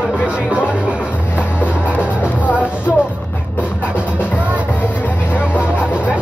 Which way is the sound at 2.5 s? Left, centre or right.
Right.